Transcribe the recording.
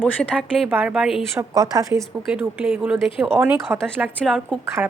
বসে থাকলেই বারবার এইসব কথা ফেসবুকে ঢুকলে এগুলো দেখে অনেক হতাশ লাগছিল আর খুব খারাপ।